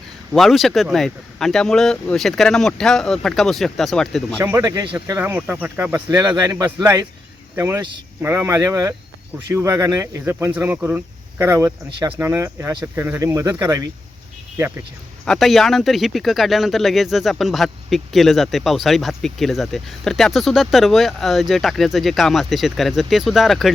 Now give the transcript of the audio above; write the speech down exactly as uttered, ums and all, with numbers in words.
वाळू शकत नाहीत आणि त्यामुळं शेतकऱ्यांना मोठा अ, फटका बसू शकतो असं वाटतंय तुम्हाला? शंभर टक्के शेतकऱ्यांना हा मोठा फटका बसलेलाच आहे आणि बसला आहेच. त्यामुळे श- मला माझ्या कृषी विभागानं ह्याचं पंचनामा करून करावं आणि शासनानं ह्या शेतकऱ्यांसाठी मदत करावी ही अपेक्षा. आता यानंतर ही पिकं काढल्यानंतर लगेचच आपण भात पीक केलं जाते, पावसाळी भात पीक केलं जाते, तर त्याचं सुद्धा तरव अ, जे टाकण्याचं जे काम असते शेतकऱ्यांचं ते सुद्धा रखडलं.